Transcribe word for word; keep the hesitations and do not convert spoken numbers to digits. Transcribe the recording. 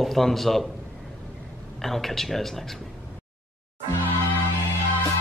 Thumbs up, and I'll catch you guys next week.